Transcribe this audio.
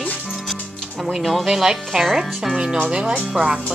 And we know they like carrots, and we know they like broccoli.